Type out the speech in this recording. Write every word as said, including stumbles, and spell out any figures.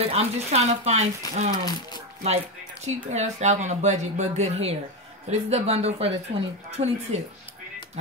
I'm just trying to find um like cheap hairstyles on a budget, but good hair. So this is the bundle for the twenty twenty-two.